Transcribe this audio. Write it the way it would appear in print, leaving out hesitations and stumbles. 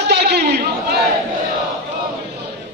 माता की।